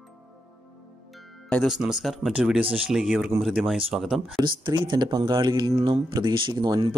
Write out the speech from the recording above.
Hi ദോസ്ത്, നമസ്കാർ. മറ്റൊരു video സെഷനിലേക്ക് ഏവർക്കും ഹൃദ്യമായ സ്വാഗതം. ഒരു സ്ത്രീ തന്റെ പങ്കാളിയിൽ നിന്നും പ്രതീക്ഷിക്കുന്ന 9